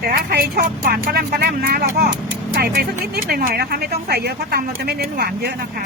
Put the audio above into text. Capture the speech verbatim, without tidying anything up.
แต่ถ้าใครชอบหวานปลาแรมปลาแรมนะ เราก็ใส่ไปสักนิดๆหน่อยๆนะคะ ไม่ต้องใส่เยอะเพราะตำเราจะไม่เน้นหวานเยอะนะคะ